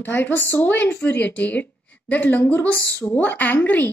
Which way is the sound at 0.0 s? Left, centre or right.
Left.